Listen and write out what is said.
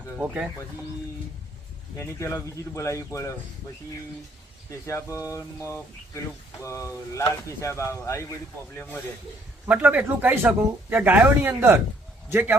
પછી એની પહેલાં વિઝિટ બોલાવવી પડે, પછી પેશાબમાં પેલું લાલ પેશાબ આવે, આવી બધી પ્રોબ્લેમો રહે છે. મતલબ એટલું કહી શકું કે ગાયોની અંદર જે કહેવાય.